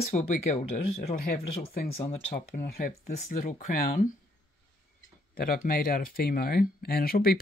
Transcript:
This will be gilded. It'll have little things on the top, and it'll have this little crown that I've made out of Fimo, and it'll be